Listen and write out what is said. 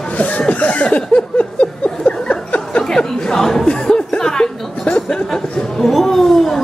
Don't get me, Tom. That angle. Ooh.